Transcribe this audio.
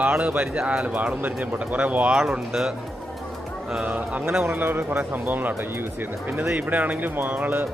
വാള് വാളും പരിചയം പോട്ടെ, കുറേ വാളുണ്ട്. അങ്ങനെ കുറേ കുറേ സംഭവങ്ങളാട്ടോ ഈ യൂസ് ചെയ്യുന്നത്. പിന്നെ ഇത് ഇവിടെ ആണെങ്കിലും വാള്.